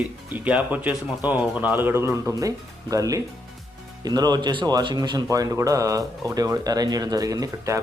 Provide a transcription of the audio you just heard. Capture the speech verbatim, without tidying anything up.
ఈ గ్యాప్ వచ్చేసి మొత్తం ఒక నాలుగు అడుగులు ఉంటుంది గల్లీ. ఇందులో వచ్చేసి washing machine point కూడా ఒకటి అరేంజ్ చేయడం జరిగింది. ఇక్కడ ట్యాప్.